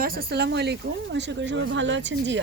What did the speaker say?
আসসালামু আলাইকুম, আশা করি সবাই ভালো আছেন। জি।